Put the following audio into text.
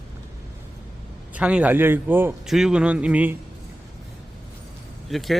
창이 달려 있고 주유구는 이미 이렇게.